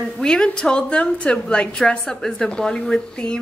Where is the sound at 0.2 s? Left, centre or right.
Centre.